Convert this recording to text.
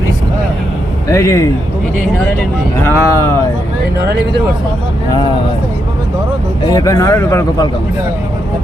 এই রে। এই নড়াইলের ব্রিজ। হ্যাঁ। এই নড়াইলের ভিতরে পড়ছে। হ্যাঁ। এই নড়াইল গোপালগঞ্জ।